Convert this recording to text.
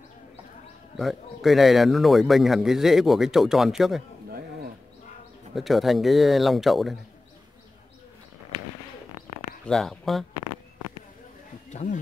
Đấy, cây này là nó nổi bình hẳn cái rễ của cái chậu tròn trước này. Đấy, đúng rồi. Nó trở thành cái lòng chậu đây này. Giả quá. Trắng.